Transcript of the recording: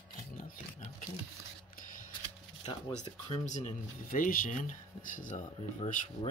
And nothing. Okay. That was the Crimson Invasion. This is a reverse.